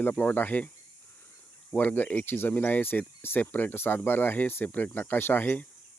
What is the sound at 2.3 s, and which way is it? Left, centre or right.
Speech, left.